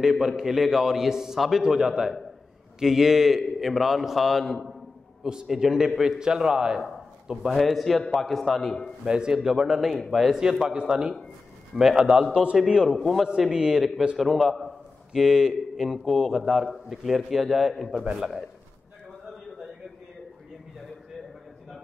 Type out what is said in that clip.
पर खेलेगा और ये साबित हो जाता है कि ये इमरान खान उस एजेंडे पे चल रहा है, तो बहैसियत पाकिस्तानी, बहैसियत गवर्नर नहीं, बहैसियत पाकिस्तानी, मैं अदालतों से भी और हुकूमत से भी ये रिक्वेस्ट करूँगा कि इनको गद्दार डिक्लेयर किया जाए, इन पर बैन लगाया जाए। ये बताइएगा कि पीडीएम की जानिब से।